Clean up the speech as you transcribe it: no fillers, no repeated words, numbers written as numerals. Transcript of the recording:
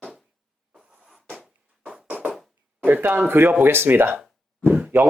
일단 그려보겠습니다.